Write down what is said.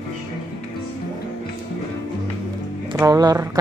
Stroller.